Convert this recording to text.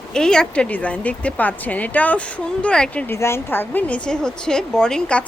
এই একটা ডিজাইন দেখতে পাচ্ছেন, এটাও সুন্দর একটা ডিজাইন থাকবে। নিচে হচ্ছে বোরিং কাজ।